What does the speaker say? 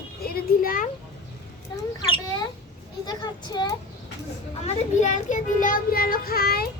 এটা দিলাম, তখন খাবে, এটা খাচ্ছে। আমাদের বিড়ালকে দিলেও বিড়ালও খায়।